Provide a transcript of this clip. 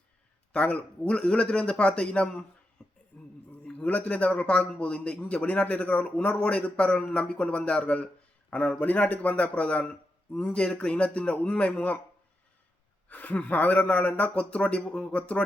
தாங்கள் ஈழத்திலிருந்து பார்த்த இனம், ஈழத்திலிருந்து அவர்கள் பார்க்கும்போது இங்கே வெளிநாட்டில் இருக்கிறவர்கள் உணர்வோடு இருப்பார்கள் நம்பிக்கொண்டு வந்தார்கள். ஆனால் வெளிநாட்டுக்கு வந்த அப்புறம் தான் இங்கே இருக்கிற இனத்தின் உண்மை முகம். மாவீரர் நாள் என்றால் கொத்துரோட்டி.